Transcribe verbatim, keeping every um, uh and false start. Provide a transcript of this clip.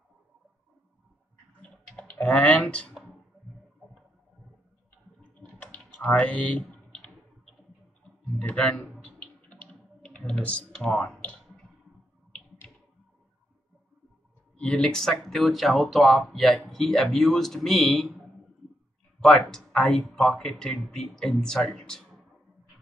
and I didn't respond. ये लिख सकते हो चाहो तो आप, या he abused me but I pocketed the insult.